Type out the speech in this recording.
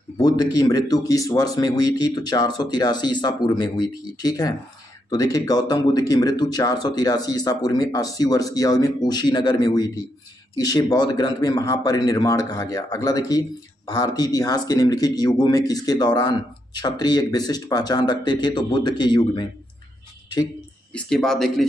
बुद्ध की मृत्यु किस वर्ष में हुई थी? तो 483 ईसा पूर्व में हुई थी। ठीक है, तो देखिए गौतम बुद्ध की मृत्यु 483 ईसा पूर्व में 80 वर्ष की आयु में कुशीनगर में हुई थी। इसे बौद्ध ग्रंथ में महापरिनिर्वाण कहा गया। अगला देखिए, भारतीय इतिहास के निम्नलिखित युगों में किसके दौरान क्षत्रिय एक विशिष्ट पहचान रखते थे? तो बुद्ध के युग में। ठीक, इसके बाद देख लीजिए।